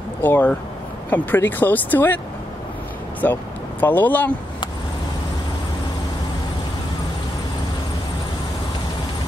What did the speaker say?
Or come pretty close to it. So follow along.